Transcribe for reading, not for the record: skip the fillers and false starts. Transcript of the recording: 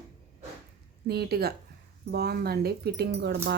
నీట్గా బాగుందండి. ఫిట్టింగ్ కూడా బాగా.